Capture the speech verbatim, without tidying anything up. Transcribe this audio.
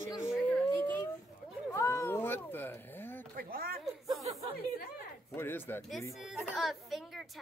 What the heck? Wait, what? What is that? What is that, Giddy? This is a finger.